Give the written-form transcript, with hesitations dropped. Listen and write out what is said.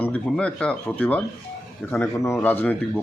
শান্তিপূর্ণ একটা প্রতিবাদ, এখানে কোনো রাজনৈতিক।